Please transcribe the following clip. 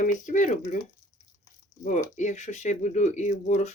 Місць вироблю, бо якщо ще й буду і в борошно.